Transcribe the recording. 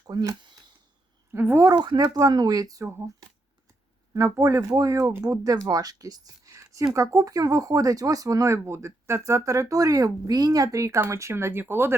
Ні. Ворог не планує цього. На полі бою буде важкість. Сімка кубків виходить, ось воно і буде. Та за територією бійня, трійка мечів на дні колоди.